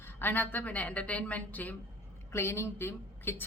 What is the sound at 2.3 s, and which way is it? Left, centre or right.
Speech, left.